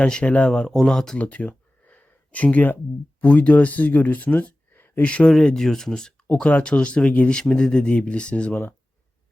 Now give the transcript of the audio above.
Şeyler var. Onu hatırlatıyor. Çünkü bu videoları siz görüyorsunuz ve şöyle diyorsunuz. O kadar çalıştı ve gelişmedi de diyebilirsiniz bana.